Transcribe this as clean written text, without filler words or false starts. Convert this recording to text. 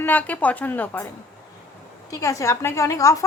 আপনাকে পছন্দ করেন, ঠিক আছে? আপনাকে অনেক অফার।